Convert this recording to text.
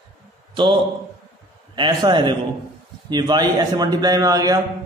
तो ऐसा है, देखो ये y ऐसे मल्टीप्लाई में आ गया।